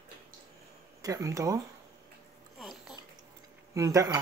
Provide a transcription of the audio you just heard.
夾唔到？唔得啊！